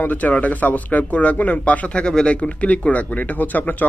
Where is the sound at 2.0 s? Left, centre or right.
Centre.